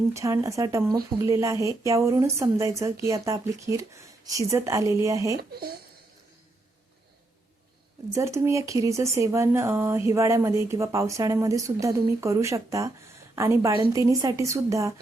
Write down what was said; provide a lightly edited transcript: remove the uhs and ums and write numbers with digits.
छान असा टम्म फुगलेला आहे. यावरूनच समजायचं की आता आपली खीर शिजत आलेली आहे. जर तुम्ही या खिरीचं सेवन हिवाळ्यामध्ये किंवा पावसाळ्यामध्ये सुद्धा तुम्ही करू शकता आणि बाळंतिणीसाठी सुद्धा.